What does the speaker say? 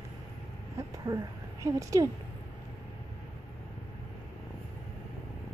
That purr. Hey, what are you doing?